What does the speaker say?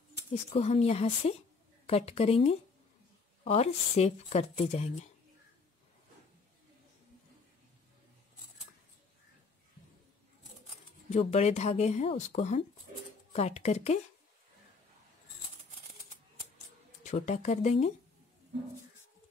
इसको हम यहाँ से कट करेंगे और सेव करते जाएंगे। जो बड़े धागे हैं उसको हम काट करके छोटा कर देंगे।